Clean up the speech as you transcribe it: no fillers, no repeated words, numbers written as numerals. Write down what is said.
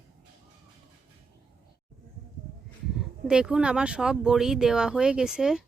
দেখুন আমার সব বড়ি দেওয়া হয়ে গেছে।